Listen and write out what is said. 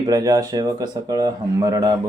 प्रजा सेवक सकळ हंबरडा.